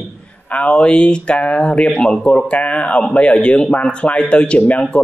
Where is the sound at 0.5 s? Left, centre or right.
Left.